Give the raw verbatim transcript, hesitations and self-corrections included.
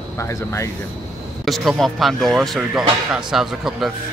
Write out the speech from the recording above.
That is amazing. Just come off Pandora, so we've got ourselves a couple of